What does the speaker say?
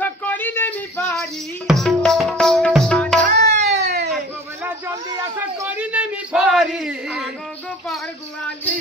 କରିନେମି ପାରି। ଆଗୋ ବୋଲା ଜଲଦି ଆସ, କରିନେମି ପାରି। ଆଗୋ ଗୋପର ଗୁଆଲି।